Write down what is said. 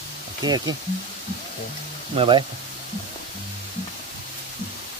Aquí, aquí. Sí. Mueva esto.